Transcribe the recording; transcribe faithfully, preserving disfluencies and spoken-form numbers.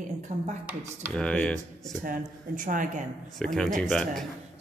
And come backwards to complete Oh, yeah. So- the turn, then try again. On your So counting back. next turn.